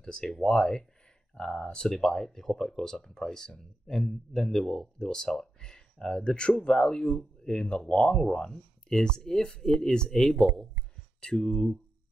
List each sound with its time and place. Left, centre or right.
0.0 s speech: centre